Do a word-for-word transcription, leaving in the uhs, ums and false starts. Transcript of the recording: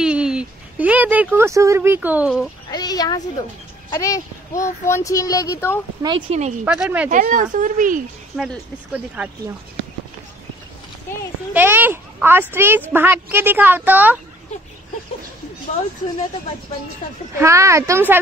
ये देखो सुरभि को। अरे यहाँ से दो। अरे वो फोन छीन लेगी तो। नहीं छीनेगी। पकड़ मैं। हेलो सुरभि, मैं इसको दिखाती हूँ। ए ऑस्ट्रिच भाग के दिखाओ तो। बहुत सुना तो बचपन में सबसे। हाँ तुम सब।